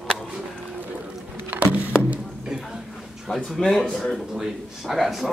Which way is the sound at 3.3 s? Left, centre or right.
Centre.